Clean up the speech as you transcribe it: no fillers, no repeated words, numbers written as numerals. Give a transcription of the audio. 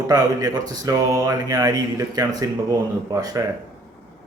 ആവില്ല, കുറച്ച് സ്ലോ അല്ലെങ്കിൽ ആ രീതിയിലൊക്കെയാണ് സിനിമ പോകുന്നത്. പക്ഷേ